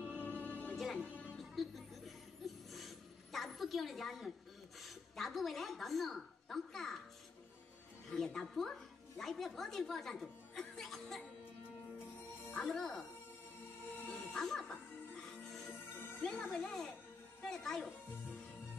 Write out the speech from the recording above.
ବୁଝିଲା ନା? ଡାବୁ କିଅଣ ଜାଣିନୁ? ଡାବୁ ବୋଇଲେ ଧନ ଟଙ୍କା। ଇଏ ଡାବୁ ଲାଇଫରେ ବହୁତ ଇମ୍ପୋର୍ଟାଣ୍ଟ। ଆମର ଆମ ବାପା ବେଲା ବୋଇଲେ ବେଳେ ଖାଇବ।